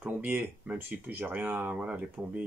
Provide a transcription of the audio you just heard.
Plombier, même si j'ai rien, voilà, les plombiers,